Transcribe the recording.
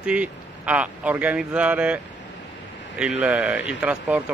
A organizzare il trasporto.